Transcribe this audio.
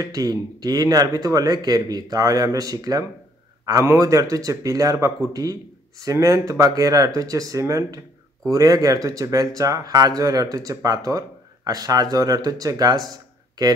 Tin, tin আরবিতে বলে কেরবি। তাহলে আমরা শিখলাম আমুদ অর্থ হচ্ছে পিলার বা খুঁটি, সিমেন্ট বা গেরা অর্থ হচ্ছে সিমেন্ট, কুরেগ অর্থ হচ্ছে বেলচা, হাজর অর্থ হচ্ছে পাথর, আর সাজর অর্থ হচ্ছে গাছ।